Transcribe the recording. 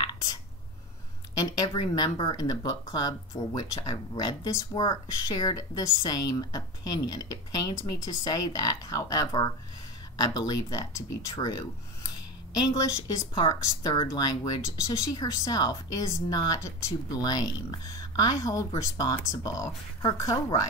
And every member in the book club for which I read this work shared the same opinion. It pains me to say that, however, I believe that to be true. English is Park's third language, so she herself is not to blame. I hold responsible her co-writer,